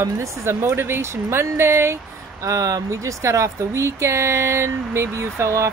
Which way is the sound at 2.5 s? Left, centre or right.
Right.